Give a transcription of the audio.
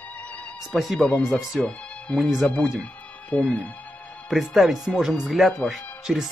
Спасибо вам за все. Мы не забудем, помним. Представить сможем взгляд ваш через.